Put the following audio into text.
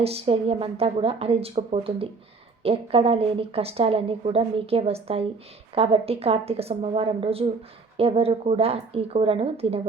ఐశ్వర్యం అంతా కూడా హరించుకుపోతుంది. ఎక్కడా లేని కష్టాలన్నీ కూడా మీకే వస్తాయి. కాబట్టి కార్తీక సోమవారం రోజు ఎవరు కూడా ఈ కూరను తినవద్దు.